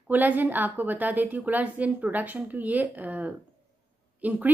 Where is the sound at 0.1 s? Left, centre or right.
Right.